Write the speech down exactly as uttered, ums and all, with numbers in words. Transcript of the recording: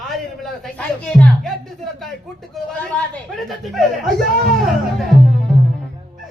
ஆயிரம் இல்லாத சங்கீதம். சங்கீதம். எட்டு சிறக்காய் கூட்டுக்கு உதவாது. ஐயா!